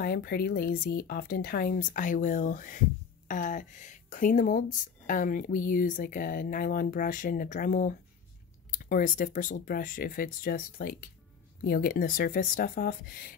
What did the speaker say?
I am pretty lazy. Oftentimes I will clean the molds. We use like a nylon brush and a Dremmel or a stiff bristled brush if it's just like, you know, getting the surface stuff off.